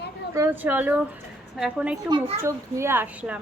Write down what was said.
তো চলো এখন একটু মুখ চোখ ধুয়ে আসলাম।